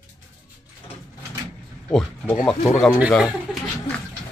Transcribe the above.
오, 뭐가 막 돌아갑니다.